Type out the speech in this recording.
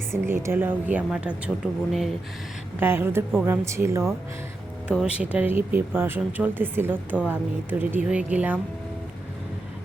Recently এটা হলো গিয়ে আমার একটা ছোটো বোনের গায়ে হলুদের প্রোগ্রাম ছিল, তো সেটার কি প্রিপারেশন চলতেছিল। তো আমি তো রেডি হয়ে গেলাম।